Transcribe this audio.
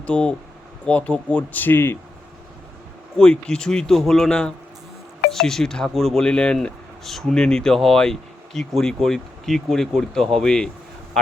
তো কত করছি, কই কিছুই তো হলো না। শ্রী শ্রী ঠাকুর বলিলেন, শুনে নিতে হয়, কি করে করতে হবে।